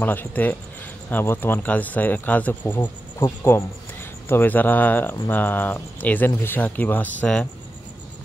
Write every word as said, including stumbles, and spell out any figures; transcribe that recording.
মালয়েশিয়াতে বর্তমান কাজ কাজ খুব খুব কম। তবে যারা এজেন্ট ভিসা কিংবা হচ্ছে।